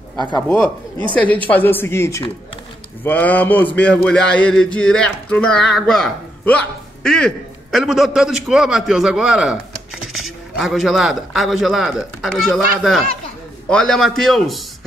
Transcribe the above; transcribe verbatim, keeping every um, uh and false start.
Acabou? E se a gente fazer o seguinte? Vamos mergulhar ele direto na água. Ah, ih, ele mudou tanto de cor, Matheus, agora. Água gelada, água gelada, água gelada. Olha, Matheus.